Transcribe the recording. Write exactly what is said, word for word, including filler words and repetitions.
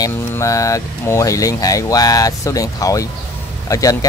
Em mua thì liên hệ qua số điện thoại ở trên cái.